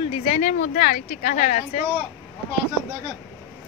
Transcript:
ডিজাইনের মধ্যে আরেকটি কালার আছে। দেখেন।